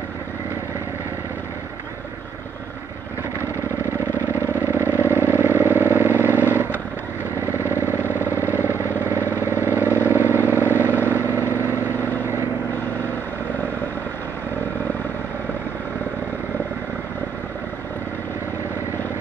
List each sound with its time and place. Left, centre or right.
4.3 s vehicle: right
7.5 s vehicle: right
10.7 s vehicle: left
11.1 s vehicle: right